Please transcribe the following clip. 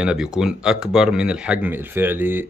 هنا بيكون أكبر من الحجم الفعلي.